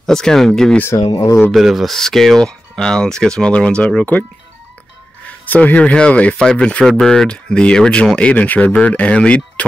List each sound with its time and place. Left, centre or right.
0.0 s speech: centre
0.8 s speech: left
1.5 s speech: centre
1.9 s speech: centre
5.2 s speech: left
6.9 s speech: centre